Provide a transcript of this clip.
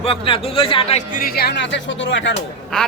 বকনা দুধ হয়েছে 28-30, এখন আছে 17-18।